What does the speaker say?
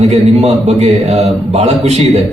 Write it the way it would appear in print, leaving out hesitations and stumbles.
ನನಗೆ ನಿಮ್ಮ ಬಗ್ಗೆ ಬಹಳ ಖುಷಿ ಇದೆ.